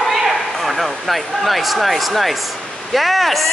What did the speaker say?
Oh no, nice, nice, nice, nice. Yes!